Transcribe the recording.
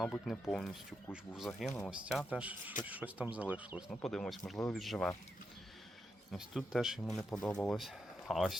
Мабуть, не повністю кущ був загинув. Ось ця теж щось там залишилось. Ну, подивимось, можливо, відживе. Ось тут теж йому не подобалось. А ось.